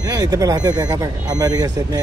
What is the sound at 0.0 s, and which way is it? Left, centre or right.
Speech, centre.